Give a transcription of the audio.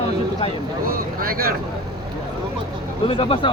तुम्ही का बसा.